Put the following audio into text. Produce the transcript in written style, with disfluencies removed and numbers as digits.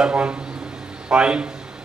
Upon 5।